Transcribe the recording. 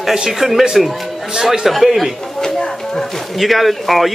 And she couldn't miss and sliced a baby. You got it. Oh, you.